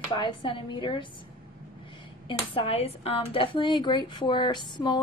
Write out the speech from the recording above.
5 centimeters in size. Definitely great for small.